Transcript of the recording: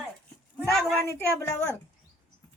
सागवानी टेबलावर.